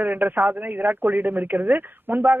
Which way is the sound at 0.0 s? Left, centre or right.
Right.